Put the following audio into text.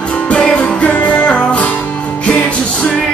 Baby girl, can't you see?